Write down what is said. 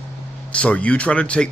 So you try to take